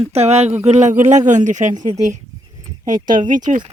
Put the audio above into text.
ఎంత బాగా గుల్ల గుల్లగా ఉంది ఫ్రెండ్స్ ఇది. అవి తవ్వి.